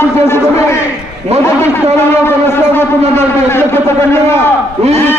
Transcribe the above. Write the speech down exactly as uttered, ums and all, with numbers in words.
చేసుకుని మొదటి స్థానంలో కొనసాగుతున్నటువంటి ఎడ్ల జత కన్నా ఈ.